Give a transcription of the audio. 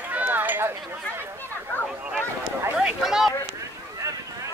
Come on.